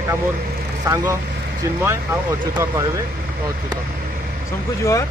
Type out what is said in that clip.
ଏଟା ମୋର୍ ସାଙ୍ଗ ଚିନ୍ମୟ ଆଉ ଅଚ୍ୟୁତ କହେବେ। ତ ଅଚ୍ୟୁତ। ସମକୁ ଜୁହାର।